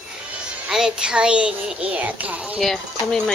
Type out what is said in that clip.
I'm gonna tell you in your ear, okay? Yeah, tell me my.